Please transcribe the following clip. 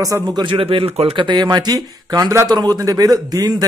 പ്രസാദ് മുഖർജിയുടെ പേരിൽ കൊൽക്കത്തയെ മാറ്റി. കാണ്ട്ല തുറമുഖത്തിന്റെ പേര് ദീൻ